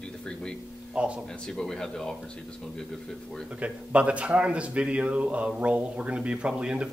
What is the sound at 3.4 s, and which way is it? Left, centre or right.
Speech, centre.